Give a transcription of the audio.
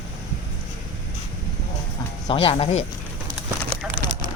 อ่ะสองอย่างนะพี่